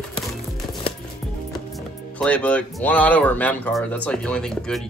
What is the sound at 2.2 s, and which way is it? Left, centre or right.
Speech, centre.